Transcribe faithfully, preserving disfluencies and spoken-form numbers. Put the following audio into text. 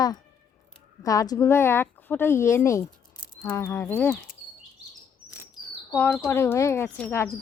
গাছগুলো এক ফোঁটা ইয়ে নেই। হ্যাঁ হ্যাঁ রে, কর করে হয়ে গেছে গাছ।